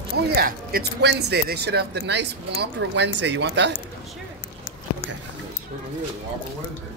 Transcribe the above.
Oh yeah, it's Wednesday. They should have the nice Whopper Wednesday. You want that? Sure. Okay. It certainly is Whopper Wednesday.